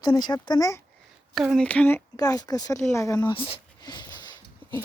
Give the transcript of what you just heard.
সাবধানে সাবধানে, কারণ এখানে গাছগাছালি লাগানো আছে।